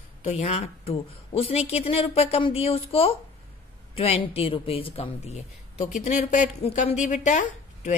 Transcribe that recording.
तो यहाँ 2। उसने कितने रुपए कम दिए उसको? 20 रुपीज कम दिए। तो कितने रुपए कम दिए बेटा?